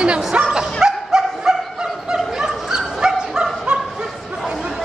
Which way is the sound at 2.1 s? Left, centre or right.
Centre.